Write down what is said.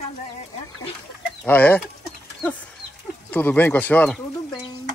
Ah, é? Tudo bem com a senhora? Tudo bem.